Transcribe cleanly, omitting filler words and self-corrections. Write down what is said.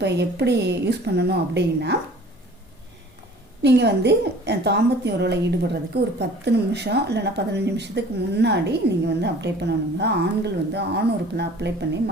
இப்போ எப்படி யூஸ் பண்ணணும் அப்படின்னா, நீங்கள் வந்து தாம்பத்திய உறவில் ஈடுபடுறதுக்கு ஒரு 10 நிமிஷம் இல்லைன்னா 15 நிமிஷத்துக்கு முன்னாடி நீங்கள் வந்து அப்ளை பண்ணணுங்க. ஆண்கள் வந்து ஆண் உறுப்பில் அப்ளை பண்ணி.